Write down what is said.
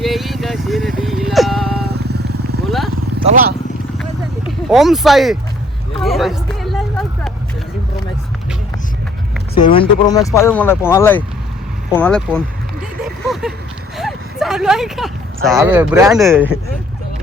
येईन शिर्डीला. बोला. चला, ओम Sai. 17 Pro Max. 70 Pro Max पाहिजे मला. फोन आलाय, फोन आलाय, फोन. चालू आहे का? चालू आहे, ब्रँड आहे.